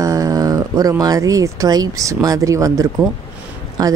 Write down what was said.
ஒரு மாதிரி ஸ்ட்ரைப்ஸ் மாதிரி வந்திருக்கும். அது.